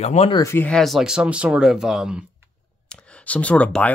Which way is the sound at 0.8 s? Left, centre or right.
Centre.